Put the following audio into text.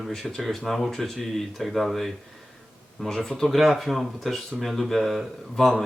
Żeby się czegoś nauczyć i tak dalej. Może fotografią, bo też w sumie lubię walnąć.